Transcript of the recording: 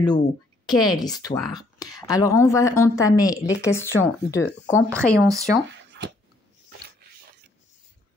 Loup. Quelle histoire! Alors, on va entamer les questions de compréhension.